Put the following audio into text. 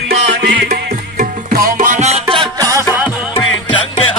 مانی۔ تو منا چکاس توریں جنگ۔